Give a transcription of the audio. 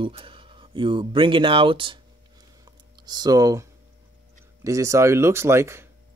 You bring it out. So this is how it looks like.